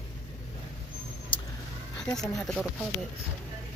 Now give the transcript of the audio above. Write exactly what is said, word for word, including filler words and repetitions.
I guess I'm gonna have to go to Publix.